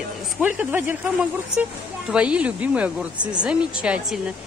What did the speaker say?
Сколько? 2 дирхама огурцы? Твои любимые огурцы. Замечательно.